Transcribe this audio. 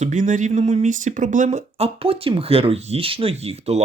Собі на рівному місці проблеми, а потім героїчно їх долати.